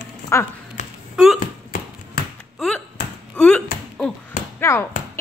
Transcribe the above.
No.